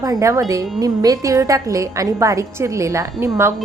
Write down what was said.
भांड्यामध्ये निम्मे तीळ टाकले आणि बारीक चिरलेला निम्मा.